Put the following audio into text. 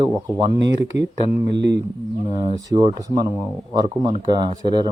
ఒక 1 ఇయర్కి 10 మిల్లీ సివర్ట్స్ మనము వరకు మనకు శరీరం.